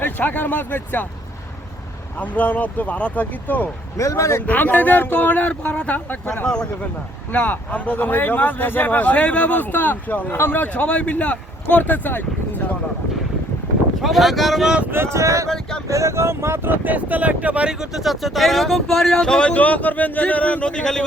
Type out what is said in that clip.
এই শাখার মাছ বেচা। আমরা তো ভাড়া থাকি তো। আমাদের তো আর ভাড়া থাকা লাগবে না। লাগবে না। না, আমরা তো সেই ব্যবস্থা আমরা সবাই মিলে করতে চাই। সবাই শাখার মাছ বেচে এরকম মাত্র 23 তলা একটা বাড়ি করতে চাচ্ছে তারা। এরকম বাড়ি আমরা সবাই দোয়া করবেন যেন এরা নদী খালি।